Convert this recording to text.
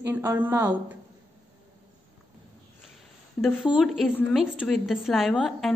In our mouth. The food is mixed with the saliva and